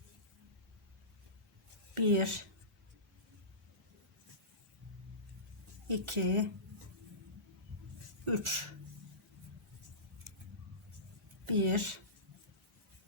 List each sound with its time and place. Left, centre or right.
2.0 s speech: right
5.9 s speech: right
8.2 s speech: right
11.4 s speech: right